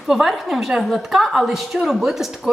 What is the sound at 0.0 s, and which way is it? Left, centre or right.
Speech, centre.